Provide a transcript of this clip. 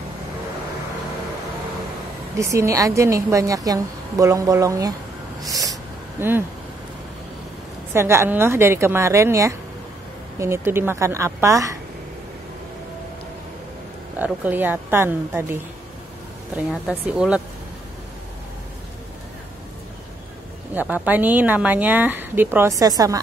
Di sini aja nih banyak yang bolong-bolongnya. Saya nggak ngeh dari kemarin ya. Ini tuh dimakan apa? Baru kelihatan tadi. Ternyata si ulet. Nggak apa-apa nih, namanya diproses sama.